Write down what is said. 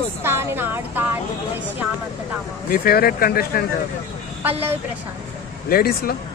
వస్తా, నేను ఆడుతా అని చెప్పేసి ఆమంతటా ఆమె. మీ ఫేవరెట్ కంటెస్టెంట్? పల్లవి ప్రశాంత్. లేడీస్లో?